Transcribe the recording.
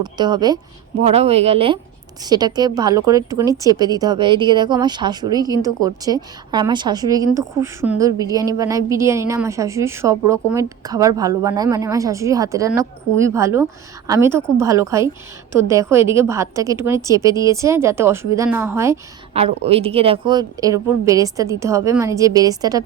করতে হবে। ভরা হয়ে গেলে সেটাকে ভালো করে একটুখানি চেপে দিতে হবে। এইদিকে দেখো আমার শাশুড়ি কিন্তু করছে, আর আমার শাশুড়ি কিন্তু খুব সুন্দর বিরিয়ানি বানায়। বিরিয়ানি না, আমার শাশুড়ি সব রকমের খাবার ভালো বানায়, মানে আমার শাশুড়ির হাতের রান্না খুবই ভালো, আমি তো খুব ভালো খাই। তো দেখো এদিকে ভাতটাকে একটুখানি চেপে দিয়েছে যাতে অসুবিধা না হয়। আর ওইদিকে দেখো এর উপর বেরেস্তা দিতে হবে, মানে যে বেরেস্তাটা।